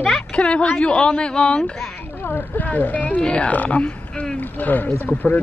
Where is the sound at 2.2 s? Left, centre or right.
Left.